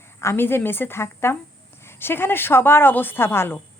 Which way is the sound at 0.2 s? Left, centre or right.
Left.